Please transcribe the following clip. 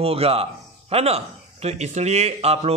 होगा, है ना। तो इसलिए आप लोग।